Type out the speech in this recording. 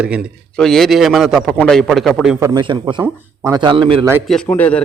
జరిగింది. సో ఏది ఏమైనా తప్పకుండా ఇప్పటికప్పుడు ఇన్ఫర్మేషన్ కోసం మన ఛానల్ని మీరు లైక్ చేసుకోండి.